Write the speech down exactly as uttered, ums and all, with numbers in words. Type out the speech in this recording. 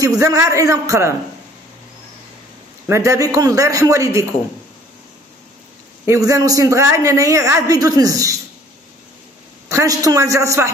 يوذان غير إذا مقران ماذا بكم الله يرحم والديكم. يوذان وسين دغاي انايا غاد بيدو تنزج تخنشتو مع صفاح.